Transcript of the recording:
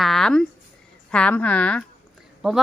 ามหา เพราะว่า